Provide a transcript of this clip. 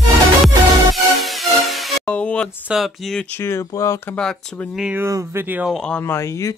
What's up, YouTube? Welcome back to a new video on my YouTube.